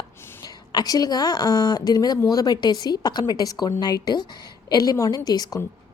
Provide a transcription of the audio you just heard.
యాక్చువల్గా దీని మీద మూత పెట్టేసి పక్కన పెట్టేసుకోండి. Night early morning తీసుకోండి.